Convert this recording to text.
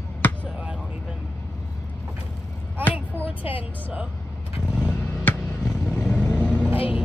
So I don't even. I'm 4'10", so I.